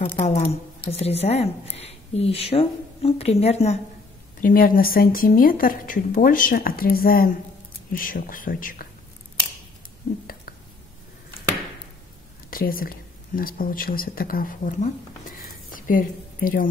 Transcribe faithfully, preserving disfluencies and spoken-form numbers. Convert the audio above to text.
Пополам разрезаем. И еще, ну, примерно, примерно сантиметр, чуть больше, отрезаем еще кусочек. Вот так. Отрезали. У нас получилась вот такая форма. Теперь берем.